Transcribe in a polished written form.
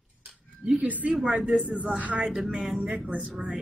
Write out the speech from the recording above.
You can see why this is a high demand necklace, right?